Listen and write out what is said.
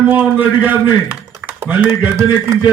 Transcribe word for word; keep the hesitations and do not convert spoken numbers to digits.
జగన్మోహన్ రెడ్డి గారిని మళ్ళీ గద్దెనెక్కించే.